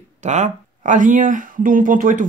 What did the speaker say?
tá? A linha do 1.8